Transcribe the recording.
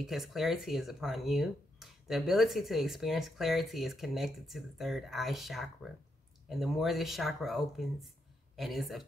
Because clarity is upon you. The ability to experience clarity is connected to the third eye chakra. And the more this chakra opens and is